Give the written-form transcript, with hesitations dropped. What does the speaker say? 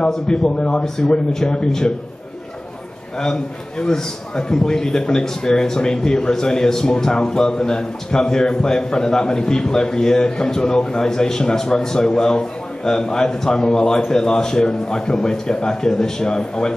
People, and then obviously winning the championship. It was a completely different experience. I mean, Peterborough is only a small town club, and then to come here and play in front of that many people every year, come to an organisation that's run so well. I had the time of my life here last year, and I couldn't wait to get back here this year. I went